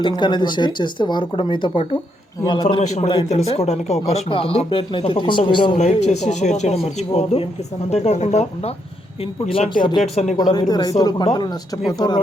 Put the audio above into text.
Link అనేది share చేస్తే వారు కూడా మీతో పాటు ఇన్ఫర్మేషన్ అనేది తెలుసుకోవడానికి అవకాశం ఉంటుంది. తప్పకుండా వీడియోను లైక్ చేసి షేర్ చేయడం మర్చిపోవద్దు. అంతేకాకుండా ఇన్పుట్ ఇలాంటి అప్డేట్స్ అన్ని కూడా మీరు మిస్ అవ్వకుండా మీ ఫోన్లో.